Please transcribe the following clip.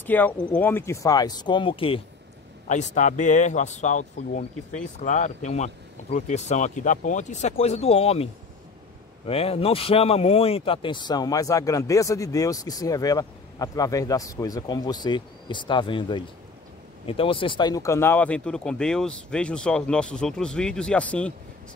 Que é o homem que faz, como que aí está a BR, o asfalto foi o homem que fez, claro, tem uma proteção aqui da ponte, isso é coisa do homem, né? Não chama muita atenção, mas a grandeza de Deus que se revela através das coisas, como você está vendo aí. Então você está aí no canal Aventura com Deus, veja os nossos outros vídeos e assim